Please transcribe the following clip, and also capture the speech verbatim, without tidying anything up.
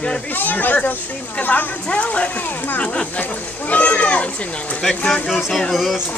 Gotta be sure, because I'm gonna tell it. If that cat goes home with us,